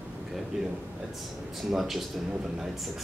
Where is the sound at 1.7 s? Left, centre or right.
Centre.